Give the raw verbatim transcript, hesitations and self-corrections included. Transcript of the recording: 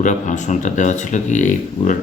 পুরো ফাংশনটা দেওয়া ছিল কি এই পুরো।